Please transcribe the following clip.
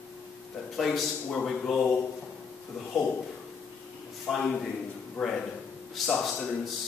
That place where we go for the hope of finding bread, sustenance.